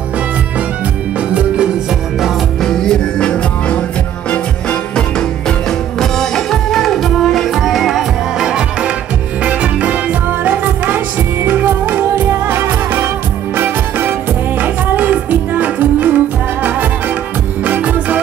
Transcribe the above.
लगीन जाता.